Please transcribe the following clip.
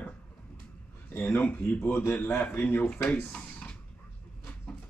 And them people that laugh in your face.